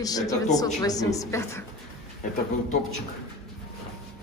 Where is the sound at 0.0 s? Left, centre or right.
Centre.